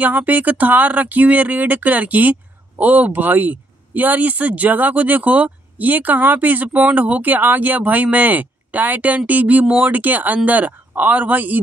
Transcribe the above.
यहाँ पे एक थार रखी हुई है रेड कलर की। ओ भाई यार इस जगह को देखो, ये कहाँ पे स्पॉन्ड होके आ गया भाई मैं टाइटन टीवी मोड के अंदर। और भाई।